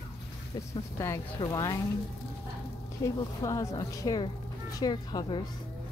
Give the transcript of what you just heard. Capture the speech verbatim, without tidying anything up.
Christmas bags for wine, tablecloths, oh, chair, chair covers.